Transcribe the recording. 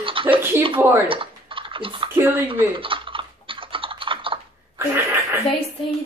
The keyboard. It's killing me. They stay.